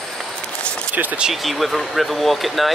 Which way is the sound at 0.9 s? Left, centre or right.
Right.